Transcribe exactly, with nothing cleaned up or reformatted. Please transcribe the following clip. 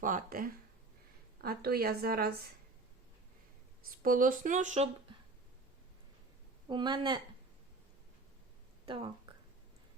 Хвате. А то я зараз сполосну, щоб у мене так.